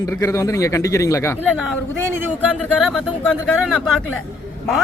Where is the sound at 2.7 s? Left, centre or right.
Centre.